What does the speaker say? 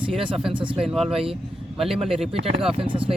Serious అఫెన్సెస్లో involve అయ్యి మళ్ళీ మళ్ళీ రిపీటెడ్గా అఫెన్సెస్లో.